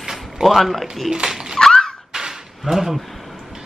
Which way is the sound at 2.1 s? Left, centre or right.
Centre.